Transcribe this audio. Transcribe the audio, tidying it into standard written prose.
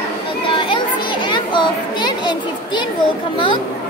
The LCM of 10 and 15 will come out.